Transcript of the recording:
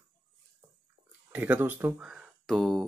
ठीक है दोस्तों, तो।